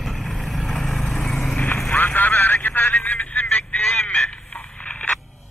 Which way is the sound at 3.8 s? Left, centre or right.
Centre.